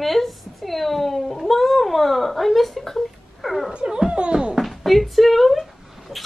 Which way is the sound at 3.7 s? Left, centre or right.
Centre.